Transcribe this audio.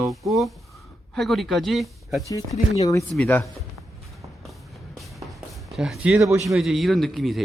넣었고 팔걸이까지 같이 트리밍 작업했습니다. 자, 뒤에서 보시면 이제 이런 느낌이세요.